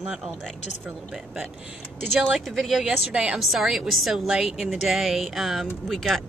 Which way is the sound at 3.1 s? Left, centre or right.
Right.